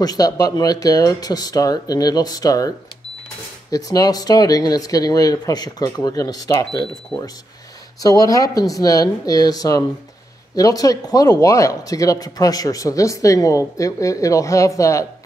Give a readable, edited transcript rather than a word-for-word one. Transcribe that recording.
Push that button right there to start, and it'll start. It's now starting, and it's getting ready to pressure cook. We're going to stop it, of course. So what happens then is it'll take quite a while to get up to pressure. So this thing will, it'll have that